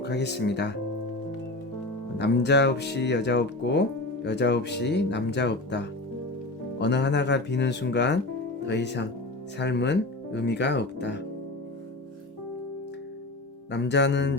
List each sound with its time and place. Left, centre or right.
0.0 s speech: left
2.1 s speech: left
13.7 s speech: left